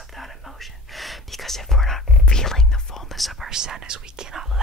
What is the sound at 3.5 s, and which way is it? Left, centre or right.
Speech, right.